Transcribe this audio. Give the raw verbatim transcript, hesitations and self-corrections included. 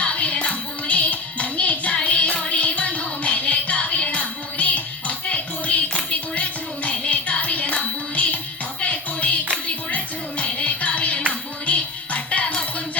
കാവിലെ നമ്പൂരി മുങ്ങിച്ചാടി ഓടി വന്നു മേലെ കാവിലെ നമ്പൂരി ഒക്കെ കൂടി കുട്ടി കുഴച്ചു മേലെ കാവിലെ നമ്പൂരി ഒക്കെ കൂടി കുട്ടി കുഴച്ചു മേലെ കാവിലെ നമ്പൂരി പട്ടമൊക്കും.